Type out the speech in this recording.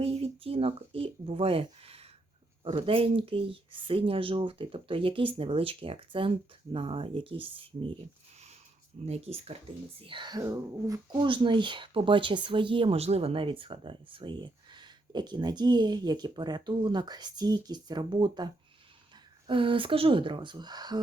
Відтінок і буває руденький, синьо-жовтий, тобто якийсь невеличкий акцент на якійсь мірі, на якійсь картинці. В кожний побачить своє, можливо, навіть згадає своє, як і надія, як і порятунок, стійкість, робота. Скажу одразу.